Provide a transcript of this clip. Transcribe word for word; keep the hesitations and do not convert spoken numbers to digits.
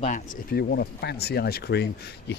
That if you want a fancy ice cream, you